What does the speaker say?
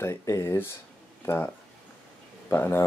Update is that about an hour.